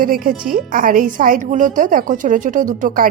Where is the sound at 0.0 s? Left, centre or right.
Right.